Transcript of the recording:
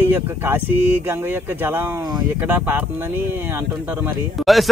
ఈ యొక్క కాశీ గంగ యొక్క జలం ఇక్కడ పారుతుందని అంటుంటారు మరి.